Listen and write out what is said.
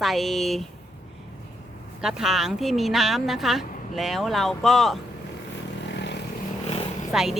ส่ กระถางที่มีน้ำนะคะ แล้วเราก็ ใส่